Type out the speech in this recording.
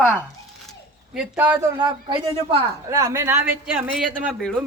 વેચતા હોય તો ના કહી દેજો પા. એટલે અમે ના વેચીએ, અમે એ તમારે ભેળું.